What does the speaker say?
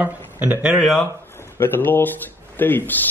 In the area with the lost tapes.